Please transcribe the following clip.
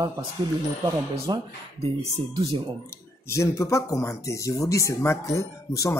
Parce que les Léopards ont besoin de ces 12e hommes. Je ne peux pas commenter. Je vous dis seulement que nous sommes